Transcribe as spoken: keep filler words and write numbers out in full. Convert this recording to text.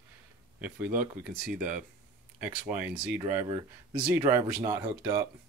If we look, we can see the X, Y, and Z driver. The Z driver's not hooked up.